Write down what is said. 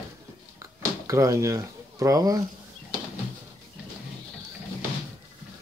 Крайняя правая.